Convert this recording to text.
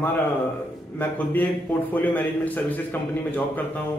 मैं खुद भी एक portfolio management services company में जॉब करता हूँ।